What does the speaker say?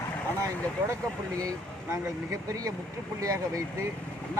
ஆனால் இந்த தொடக்க புள்ளியை நாங்கள் மிகப்பெரிய முற்றுப்புள்ளியாக வைத்து அண்ணா.